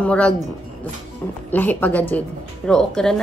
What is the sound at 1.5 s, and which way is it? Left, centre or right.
A woman's voice, centre.